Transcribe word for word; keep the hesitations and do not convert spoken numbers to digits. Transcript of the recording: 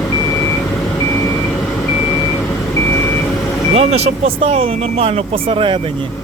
Головне, щоб поставили нормально посередині.